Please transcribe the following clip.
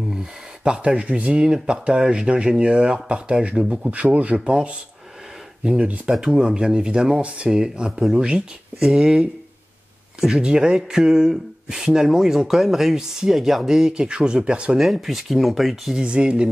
Partage d'usine, partage d'ingénieurs, partage de beaucoup de choses, je pense. Ils ne disent pas tout, hein, bien évidemment, c'est un peu logique. Et je dirais que finalement, ils ont quand même réussi à garder quelque chose de personnel puisqu'ils n'ont pas utilisé les